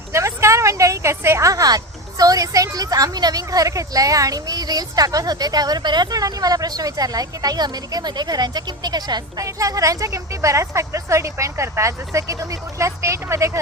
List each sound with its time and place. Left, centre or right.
0.1 s a woman's voice: right
9.4 s a woman's voice: right